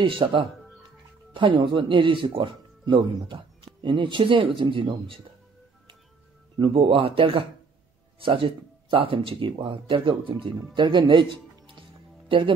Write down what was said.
ཤ་ད་ཐ་ཉོ་ཚོ་གནས་རི་སི་སྐོར་ནོ་ཡིན་མ་ད། ཨེ་ནི་ཆུ་ཚན་ཨུ་ཙིམ་ཙི་ནོ་མི་ཤི་ད། ལུང་པོ་བ་གཏེར་ཁ། ས་ཆ་རྩ་ཐེམ་ཅིག་གི་བ་གཏེར་ཁ་ཨུ་ཙིམ་ཙི་ནོ་གཏེར་ཁ་ནས་ཅི། གཏེར་ཁ།